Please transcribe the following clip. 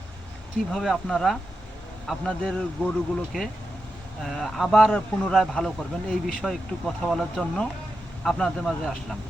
কিভাবে আপনারা আপনাদের গরুগুলোকে আবার পুনরায় ভালো করবেন, এই বিষয়ে একটু কথা বলার জন্য আপনাদের মাঝে আসলাম।